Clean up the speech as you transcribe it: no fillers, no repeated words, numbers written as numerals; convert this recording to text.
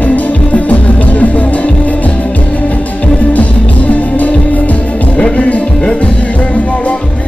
Et puis,